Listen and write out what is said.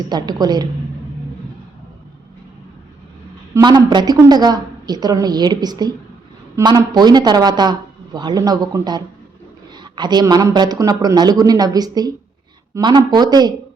తట్టుకోలేరు. మనం బ్రతికుండగా ఇతరులను ఏడిపిస్తే మనం పోయిన తర్వాత వాళ్ళు నవ్వుకుంటారు. అదే మనం బ్రతుకున్నప్పుడు నలుగురిని నవ్విస్తే మనం పోతే.